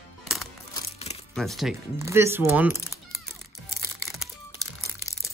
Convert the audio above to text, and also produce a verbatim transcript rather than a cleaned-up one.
Let's take this one.